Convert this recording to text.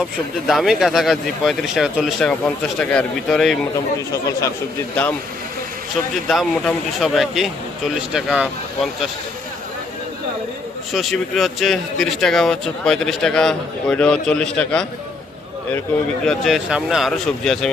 সবজির দামই কাছাকাছি 35 টাকা, 40 টাকা, 50 টাকা এর ভিতরেই মোটামুটি সকল শাকসবজির দাম। সবজির দাম মোটামুটি সব একই, 40 টাকা, 50। সর্ষে বিক্রি হচ্ছে 30 টাকা, হচ্ছে 35 টাকা, ওইটাও 40 টাকা, এরকমই বিক্রি হচ্ছে। সামনে আরও সবজি আছে।